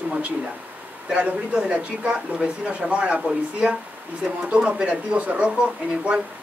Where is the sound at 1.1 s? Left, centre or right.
Right.